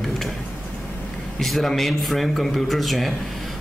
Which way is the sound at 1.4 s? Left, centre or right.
Centre.